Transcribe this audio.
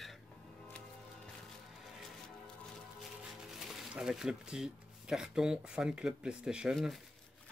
Avec le petit carton Fan Club PlayStation.